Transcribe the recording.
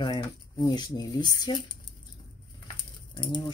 Нижние листья. Они